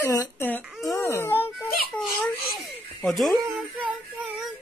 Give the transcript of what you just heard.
हजुर।